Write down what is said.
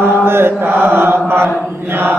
Paññā.